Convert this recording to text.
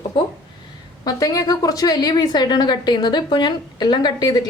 അപ്പോൾ മത്തങ്ങയൊക്കെ കുറച്ച് വലിയ പീസായിട്ടാണ് കട്ട് ചെയ്യുന്നത്. ഇപ്പോൾ ഞാൻ എല്ലാം കട്ട് ചെയ്തിട്ടില്ല.